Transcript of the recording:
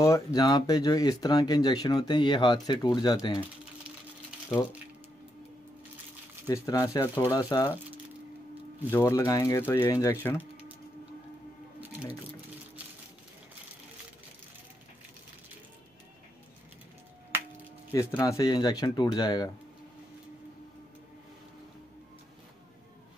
तो जहाँ पे जो इस तरह के इंजेक्शन होते हैं ये हाथ से टूट जाते हैं, तो इस तरह से आप थोड़ा सा जोर लगाएंगे तो ये इंजेक्शन नहीं टूटेगा। इस तरह से ये इंजेक्शन टूट जाएगा।